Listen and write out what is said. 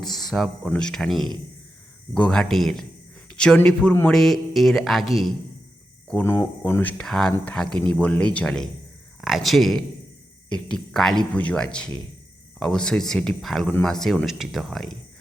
উৎসব অনুষ্ঠানে গোঘাটের চণ্ডীপুর মোড়ে এর আগে কোনো অনুষ্ঠান থাকেনি বললেই চলে। আছে একটি কালী পুজো আছে, অবশ্যই সেটি ফাল্গুন মাসে অনুষ্ঠিত হয়।